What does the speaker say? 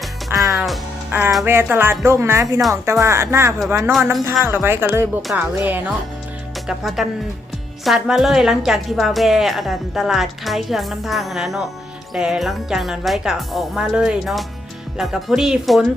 แว่ตลาดดงนะพี่น้อง แต่ว่าอันนาเพิ่นว่านอนนำทางแล้วไว้ก็เลยบ่กล้าแว่เนาะ แล้วก็พากันซัดมาเลย หลังจากที่ว่าแว่อันนั้นตลาดขายเครื่องนำทางหั้นนะเนาะ และหลังจากนั้นไว้ก็ออกมาเลยเนาะ แล้วก็พอดีฝน